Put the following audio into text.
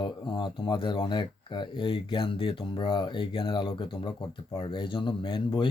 তোমাদের অনেক এই জ্ঞান দিয়ে তোমরা এই জ্ঞানের আলোকে তোমরা করতে পারবে। এই জন্য মেন বই।